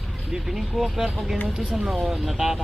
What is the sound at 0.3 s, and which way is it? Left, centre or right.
Speech, centre.